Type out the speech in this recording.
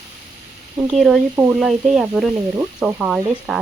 ఇంక ఈరోజు పూల్లో అయితే ఎవరూ లేరు. So holidays.